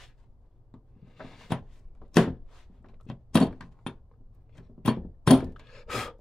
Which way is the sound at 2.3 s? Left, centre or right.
Centre.